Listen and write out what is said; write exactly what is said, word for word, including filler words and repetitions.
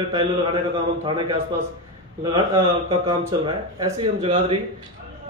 टाइलें लगाने का काम हम थाने के आसपास लगा का काम चल रहा है। ऐसे ही हम जगाधरी।